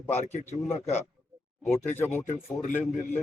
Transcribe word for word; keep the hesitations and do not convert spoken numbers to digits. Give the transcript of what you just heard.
बारके ठेवू नका, मोठेच्या मोठे फोर लेन बिरलेन.